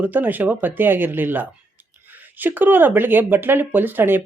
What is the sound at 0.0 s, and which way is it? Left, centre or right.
Speech, right.